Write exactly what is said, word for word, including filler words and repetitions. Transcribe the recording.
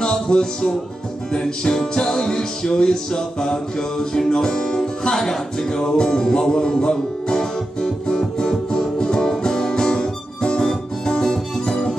Of her soul. Then she'll tell you, show yourself out, 'cause you know I got to go. Whoa, whoa, whoa.